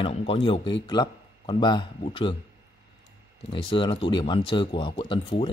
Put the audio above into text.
Nó cũng có nhiều cái club, quán bar, vũ trường. Thì ngày xưa là tụ điểm ăn chơi của quận Tân Phú đấy.